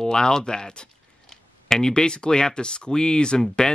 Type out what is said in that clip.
Allow that. And you basically have to squeeze and bend.